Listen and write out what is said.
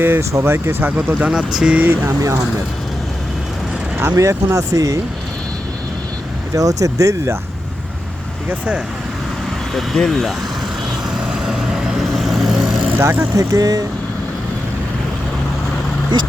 সবাইকে স্বাগত জানাচ্ছি। আমি আহমেদ। আমি এখন আছি, এটা হচ্ছে দেল্লা, ঠিক আছে? দেল্লা ঢাকা থেকে।